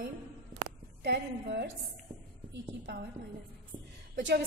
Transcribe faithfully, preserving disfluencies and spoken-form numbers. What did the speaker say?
Tan inverse e की power minus x. बच्चों, अब।